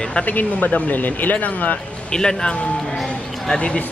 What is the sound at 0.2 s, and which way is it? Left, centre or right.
Speech, left.